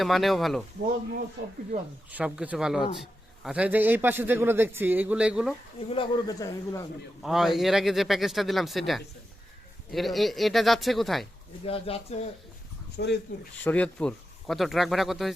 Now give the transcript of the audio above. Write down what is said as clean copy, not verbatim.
মানেও ভালো, গোস মোস সব কিছু আছে। সবকিছু ভালো আছে। আচ্ছা, এই যে এই পাশে যেগুলো দেখছি, এগুলো এগুলো এগুলা গরু বেচা, এগুলা। ও, এর আগে যে প্যাকেজটা দিলাম সেটা এটা যাচ্ছে কোথায়? এটা যাচ্ছে শরীয়তপুর। শরীয়তপুর। কত ট্রাক ভাড়া কত হয়েছে?